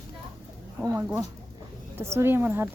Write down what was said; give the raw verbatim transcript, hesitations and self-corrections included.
ও মা গো, তো ছুরি আমার হাত।